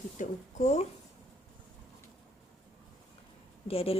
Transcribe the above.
Kita ukur, dia ada.